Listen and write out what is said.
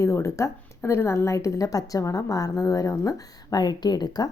ചെയ്ത് കൊടുക്കുക. എന്നിട്ട് നന്നായിട്ട് ഇതിന്റെ പച്ചമണം മാറുന്നത് വരെ ഒന്ന് വഴറ്റിയെടുക്കുക.